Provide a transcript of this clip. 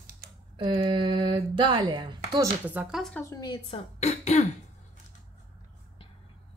Далее, тоже это заказ, разумеется.